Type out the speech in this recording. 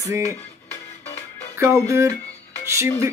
Kaldır şimdi.